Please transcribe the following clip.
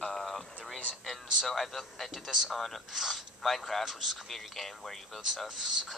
The reason, and so I did this on Minecraft, which is a computer game where you build stuff.